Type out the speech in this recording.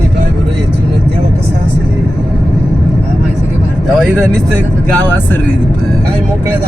काय बरं हे जुनं तेव्हा कसं असेल हे? तेव्हा इथं नुसतं गाव असेल रे. काय मोकळ्या.